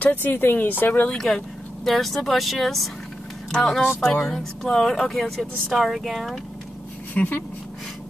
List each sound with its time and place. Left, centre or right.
0.0 s speech: left
1.1 s speech: centre
7.2 s speech: left